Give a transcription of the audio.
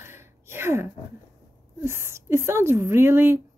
Yeah, it sounds really